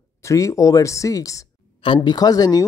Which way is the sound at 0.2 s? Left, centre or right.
Left.